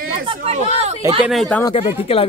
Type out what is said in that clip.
Es que necesitamos que practique la